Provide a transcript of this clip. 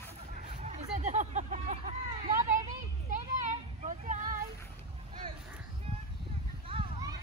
You said no, baby, stay there. Close your eyes.